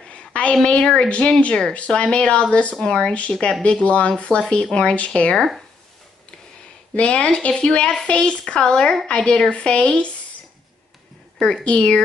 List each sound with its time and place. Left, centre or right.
0.1 s a sound: left
0.7 s speech: left
2.7 s speech: centre
3.0 s speech: left
7.0 s speech: left
11.6 s speech: left